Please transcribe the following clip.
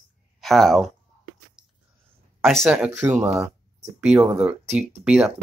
How? I sent Akuma to beat up the